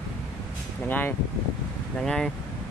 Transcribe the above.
ยังไง ยังไง